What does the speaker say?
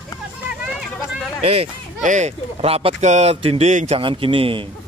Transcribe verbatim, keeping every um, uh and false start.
Eh, eh, rapat ke dinding, jangan gini.